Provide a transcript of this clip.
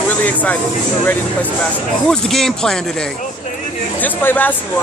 Really excited. We're ready to play some basketball. What was the game plan today? Just play basketball.